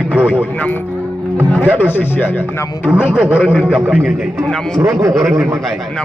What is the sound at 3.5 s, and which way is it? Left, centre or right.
Speech, centre.